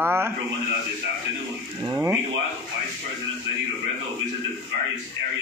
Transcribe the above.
Metro Manila this afternoon. Meanwhile, Vice President Leni Robredo visited various areas.